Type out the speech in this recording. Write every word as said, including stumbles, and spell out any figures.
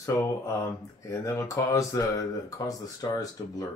So, um, and that'll cause the, the cause the stars to blur.